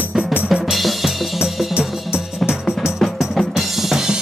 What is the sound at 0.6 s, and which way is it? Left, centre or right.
Drum kit, centre.